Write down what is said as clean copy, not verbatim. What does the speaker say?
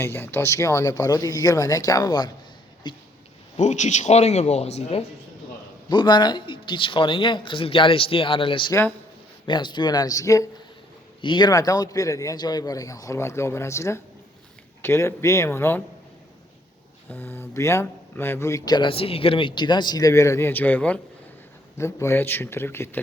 Ekan. Toshkent ola порода 20 dan kami bor. Bu uchinchi qoringa bo'g'oz edi. Bu mana ikkinchi qoringa qizil galishli aralashgan, bu ham sut yo'nalishiga 20 dan o'tib beradigan joyi bor ekan, hurmatli obunachilar. Kelib bemalol bu ham mana bu ikkalasi 22 dan siylab beradigan joyi bor deb boya tushuntirib ketdi.